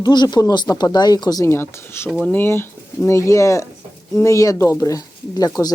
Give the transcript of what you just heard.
Дуже понос нападає козенят, що вони не є добре для козенят.